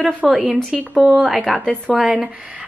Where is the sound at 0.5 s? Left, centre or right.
Centre.